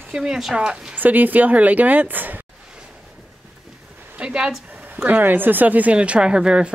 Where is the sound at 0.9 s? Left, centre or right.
Right.